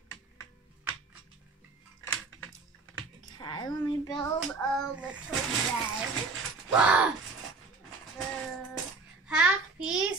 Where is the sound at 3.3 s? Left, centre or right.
Centre.